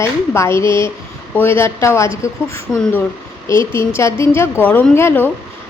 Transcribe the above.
বাইরে ওয়েদারটাও আজকে খুব সুন্দর। এই 3-4 দিন যা গরম গেল।